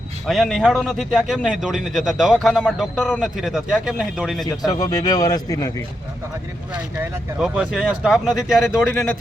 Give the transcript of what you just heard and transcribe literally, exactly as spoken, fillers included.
અહીંયા નિહાળો નથી ત્યાં કેમ નહીં દોડીને જતા? દવાખાનામાં ડોક્ટરો નથી રહેતા ત્યાં કેમ નહીં દોડીને જતા? શિક્ષકો બે બે વર્ષથી નથી. તો પછી અહીંયા સ્ટાફ નથી ત્યારે દોડીને નથી.